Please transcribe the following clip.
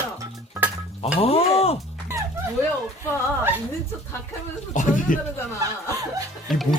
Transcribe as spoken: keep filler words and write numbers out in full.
아! 뭐야, 오빠. 있는 척 다 하면서 전혀 다르잖아. 이 뭐?